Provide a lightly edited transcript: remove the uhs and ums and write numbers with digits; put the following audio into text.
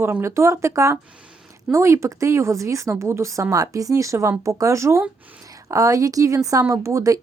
Оформлю тортика. Ну і пекти його, звісно, буду сама. Пізніше вам покажу, який він саме буде.